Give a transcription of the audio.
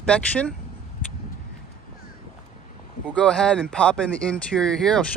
Inspection. We'll go ahead and pop in the interior here. I'll show